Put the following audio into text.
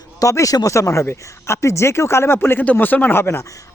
তবেই সে মুসলমান হবে। আপনি যে কেউ কালেমা পড়লে কিন্তু মুসলমান হবে না।